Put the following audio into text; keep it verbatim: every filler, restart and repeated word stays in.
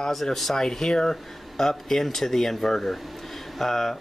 Positive side here up into the inverter. Uh,